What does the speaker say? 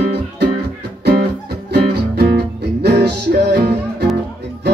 En is jy? En